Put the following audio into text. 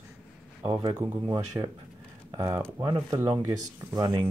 of Egungun worship, one of the longest running